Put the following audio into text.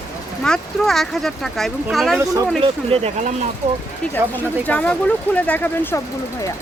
মাত্র 1000 টাকা এবং কালারগুলো অনেক সুন্দর। খুলে দেখালাম না আপু। ঠিক আছে, শুধু জামাগুলো খুলে দেখাবেন সবগুলো ভাইয়া।